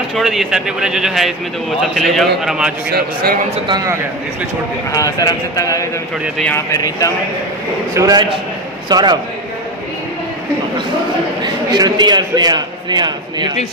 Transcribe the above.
छोड़ दिए। सर ने बोला जो जो है इसमें तो वो सब चले जाओ, और हम आ चुके हैं। सर हमसे तंग आ गया इसलिए छोड़ दिया। हाँ सर हमसे तंग आ गए तो हम छोड़ दिया। तो यहाँ पे रितम, सूरज, सौरभ, श्रुति और स्नेहा।